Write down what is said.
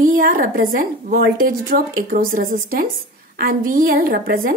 VR represent voltage drop across resistance and VL represent